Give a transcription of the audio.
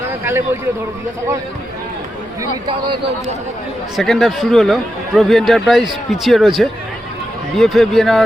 Second half শুরু হলো, প্রভি enterprise পিছিয়ে রয়েছে, বিএফএ বিএনআর।